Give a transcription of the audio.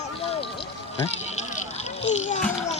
Hah?